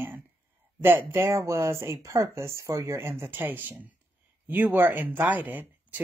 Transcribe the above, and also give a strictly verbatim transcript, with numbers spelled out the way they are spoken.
That there was a purpose for your invitation. You were invited to